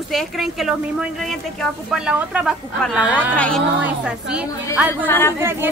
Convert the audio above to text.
Ustedes creen que los mismos ingredientes que va a ocupar la otra, va a ocupar la otra, y no es así. Algunos ingredientes.